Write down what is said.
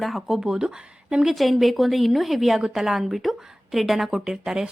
ಹಾಕೋಬಹುದು. ನಮಗೆ ಚೈನ್ ಬೇಕು ಅಂದರೆ ಇನ್ನೂ ಹೆವಿ ಆಗುತ್ತಲ್ಲ ಅಂದ್ಬಿಟ್ಟು ಥ್ರೆಡನ್ನು ಕೊಟ್ಟಿರ್ತಾರೆ.